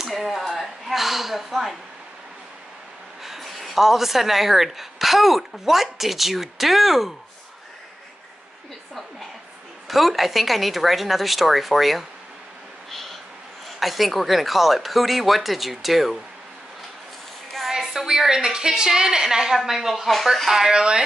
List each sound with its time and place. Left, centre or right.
0.1 s a sound: centre
3.3 s speech: centre
9.8 s speech: centre
12.9 s owl: centre
13.7 s speech: centre
17.6 s a woman's voice: centre
20.7 s speech: right